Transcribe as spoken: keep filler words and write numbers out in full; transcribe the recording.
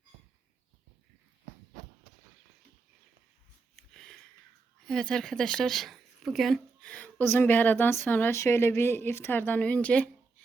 Evet arkadaşlar, bugün uzun bir aradan sonra şöyle bir iftardan önce.